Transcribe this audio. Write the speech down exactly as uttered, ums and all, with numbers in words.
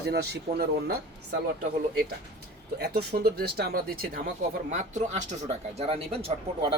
Original শিপনের ওড়না, সালোয়ারটা হলো এটা। তো এত সুন্দর ড্রেসটা আমরা দিচ্ছি ধামাকা অফার মাত্র আটশো টাকা। যারা নেবেন ঝটপট অর্ডার।